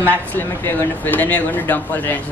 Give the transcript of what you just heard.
Max limit we are going to fill, then we are going to dump all the.